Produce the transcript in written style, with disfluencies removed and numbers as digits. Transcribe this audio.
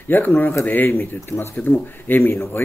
訳の中でエイミと言ってますけども、エミの方。